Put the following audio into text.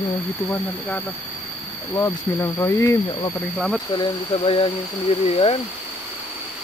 Gituan sampai ke atas. Ya Allah, bismillahirrahmanirrahim. Ya Allah, paling selamat. Kalian bisa bayangin sendiri kan.